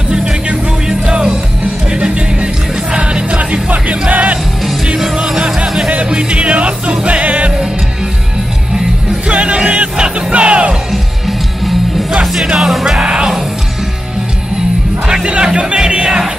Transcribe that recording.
You drinking who you know. Everything is inside, it drives you fucking mad. Leave her on the hammerhead, we need it all so bad. Adrenaline starts to flow, rushing all around, acting like a maniac.